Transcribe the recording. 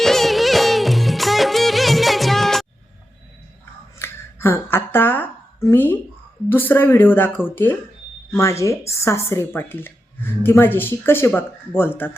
कदर न जा. हां, आता मी दुसरा व्हिडिओ दाखवते. माझे सासरे पाटील ती माझ्याशी कसे बोलतात.